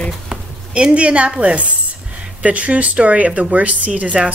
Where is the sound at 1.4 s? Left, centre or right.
Right.